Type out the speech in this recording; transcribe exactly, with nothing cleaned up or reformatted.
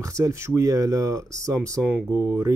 مختلف شوية على سامسونج.